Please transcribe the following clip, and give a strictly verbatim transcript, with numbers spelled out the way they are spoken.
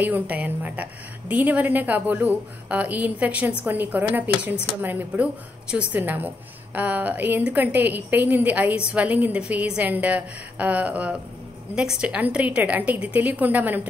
అయి ఉంటాయి అన్నమాట. దీనివల్లనే కాబోలు ఈ ఇన్ఫెక్షన్స్ కొన్ని కరోనా పేషెంట్స్లో మనం ఇప్పుడు చూస్తున్నాము. ఎందుకంటే ఈ pain in the eye, swelling in the face and next untreated, అంటే ఇది తెలియకుండా మనం.